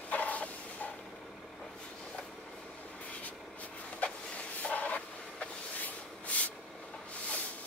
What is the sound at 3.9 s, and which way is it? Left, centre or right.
Vehicle, left.